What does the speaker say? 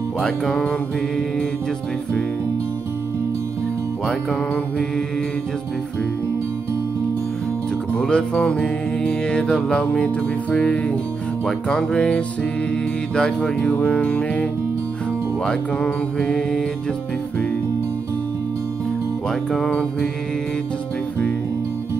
Why can't we just be free? Why can't we just be free? Took a bullet for me, it allowed me to be free. Why can't we see he died for you and me? Why can't we just be free? Why can't we just be free?